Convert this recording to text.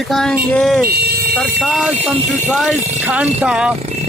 दिखाएंगे सरताज कंप्यूटराइज कांटा।